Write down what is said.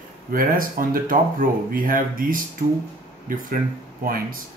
Whereas on the top row we have these two different points.